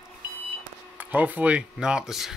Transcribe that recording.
Hopefully not the